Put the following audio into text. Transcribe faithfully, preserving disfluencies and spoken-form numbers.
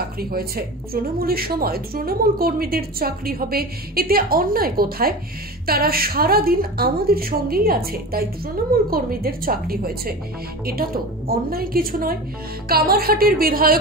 চাকরি হয়েছে। তৃণমূলের সময় তৃণমূল কর্মীদের চাকরি হবে, এতে অন্যায় কোথায়? তারা সারা দিন আমাদের সঙ্গেই আছে, তাই তৃণমূল কর্মীদের চাকরি হয়েছে, এটা তো অন্যায় কিছু নয়। কামারহাটির বিধায়ক।